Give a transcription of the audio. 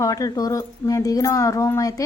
Hotel tour మేము దిగిన room అయితే.